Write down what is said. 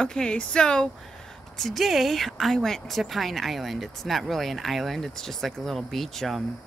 Okay, so today I went to Pine Island. It's not really an island, it's just like a little beach.